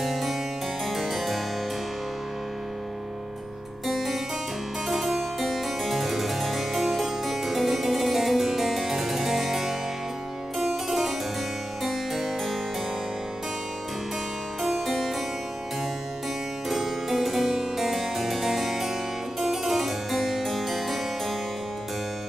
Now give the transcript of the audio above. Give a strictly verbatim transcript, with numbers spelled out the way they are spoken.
(no speech)